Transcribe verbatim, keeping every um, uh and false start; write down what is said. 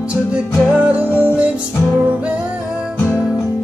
To the God who lives forever.